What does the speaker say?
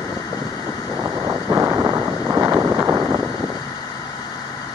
(no speech)